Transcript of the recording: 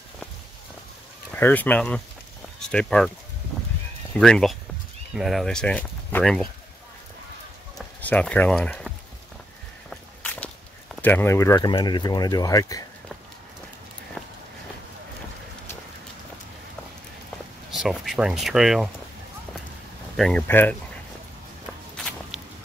Harris Mountain State Park, Greenville. Isn't that how they say it? Greenville, South Carolina. Definitely would recommend it if you want to do a hike. Sulphur Springs Trail. Bring your pet.